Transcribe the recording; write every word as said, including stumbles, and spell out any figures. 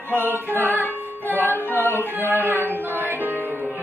Polka, the polka and my new.